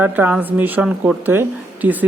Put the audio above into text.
Transmission করতে।